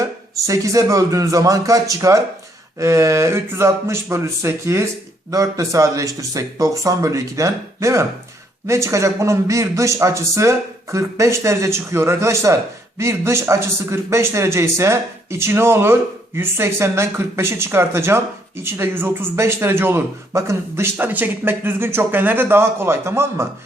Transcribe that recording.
8'e böldüğün zaman kaç çıkar? 360 bölü 8, 4 ile sadeleştirsek 90 bölü 2'den, değil mi? Ne çıkacak? Bunun bir dış açısı 45 derece çıkıyor arkadaşlar. Bir dış açısı 45 derece ise içi ne olur? 180'den 45'i çıkartacağım. İçi de 135 derece olur. Bakın dıştan içe gitmek düzgün çokgenlerde daha kolay, tamam mı?